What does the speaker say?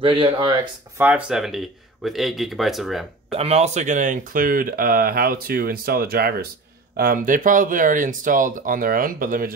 Radeon RX 570 with 8 gigabytes of RAM. I'm also going to include how to install the drivers. They probably already installed on their own, but let me just